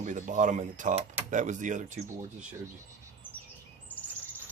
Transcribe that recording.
Be the bottom and the top. That was the other two boards I showed you.